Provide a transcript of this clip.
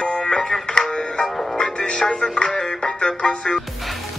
Making plays, 50 shades of gray, beat that pussy.